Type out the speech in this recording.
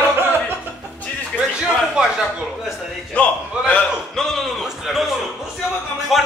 Ce zici că Păi cine cu faci de acolo? Ăsta de aici. Nu, Ăla ești tu. Nu, nu, nu, nu, nu, nu, nu, nu. Nu știu eu, mă, că am Foarte.